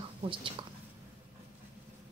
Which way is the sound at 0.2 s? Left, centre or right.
Right.